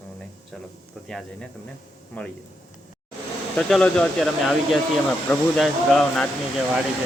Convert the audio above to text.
શું નહીં. ચલો, તો ત્યાં જઈને તમને મળીએ. તો ચલો, જો અત્યારે અમે આવી ગયા છીએ અમે પ્રભુદાસ ગળાવનાથની જે વાડી છે.